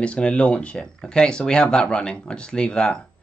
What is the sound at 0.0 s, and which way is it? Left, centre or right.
Speech, left.